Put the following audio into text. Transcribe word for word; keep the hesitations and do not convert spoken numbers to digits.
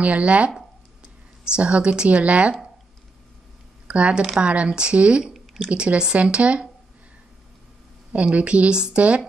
Your left. So hook it to your left, grab the bottom two, hook it to the center, and repeat this step.